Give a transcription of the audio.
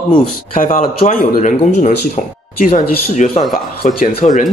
Moves 开发了专有的人工智能系统、计算机视觉算法和检测人。